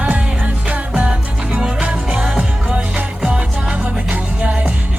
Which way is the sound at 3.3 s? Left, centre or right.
Right.